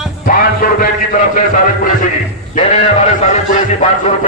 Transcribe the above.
500 रुपए की तरफ से साबिर कुरैशी की दे रहे हैं हमारे साबिर कुरैशी 500 रुपए।